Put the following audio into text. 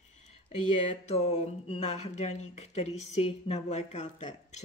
Je to náhrdelník, který si navlékáte.